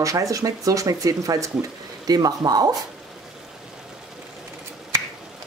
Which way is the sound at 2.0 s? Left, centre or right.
Right.